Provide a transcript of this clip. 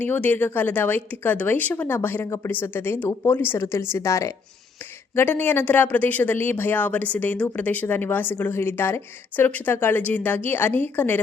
ದೀರ್ಘಕಾಲದ ವೈಯಕ್ತಿಕ ದ್ವೇಷವನ್ನು ಬಹಿರಂಗಪಡಿಸುತ್ತದೆ ಎಂದು ಪೊಲೀಸರು ತಿಳಿಸಿದ್ದಾರೆ. ಘಟನೆಯ ನಂತರ ಪ್ರದೇಶದಲ್ಲಿ ಭಯ ಆವರಿಸಿದೆ ಎಂದು ಪ್ರದೇಶದ ನಿವಾಸಿಗಳು ಹೇಳಿದ್ದಾರೆ. ಸುರಕ್ಷತಾ ಕಾಳಜಿಯಿಂದಾಗಿ ಅನೇಕ ನೆರೆ.